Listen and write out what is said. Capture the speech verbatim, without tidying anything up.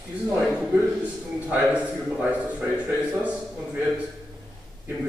Diese neue Kugel ist nun Teil des Zielbereichs des Raytracers und wird im